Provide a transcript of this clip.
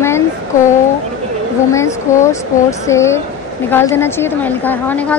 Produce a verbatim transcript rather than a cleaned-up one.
Women's को women's को sports से निकाल देना चाहिए, तो मैंने लिखा है हाँ निकाल।